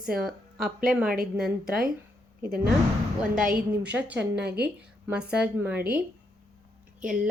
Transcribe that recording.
Apply ಮಾಡಿದ ನಂತರ ಇದನ್ನು ಒಂದು 5 ನಿಮಿಷ ಚೆನ್ನಾಗಿ ಮಸಾಜ್ ಮಾಡಿ. ಎಲ್ಲ.